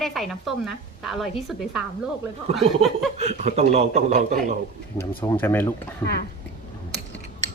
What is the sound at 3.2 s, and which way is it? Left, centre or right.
A man's voice, right.